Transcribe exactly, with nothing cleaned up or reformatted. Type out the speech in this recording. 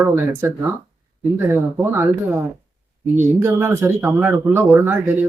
உள்ள ஹெட்செட் தான். இந்த ஃபோன் அல்ட்ரா நீங்கள் எங்கே இருந்தாலும் சரி, தமிழ்நாடு ஃபுல்லாக ஒரு நாள் டெலிவரி.